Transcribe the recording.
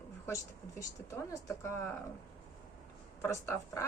Ви хочете підвищити тонус, така проста вправа.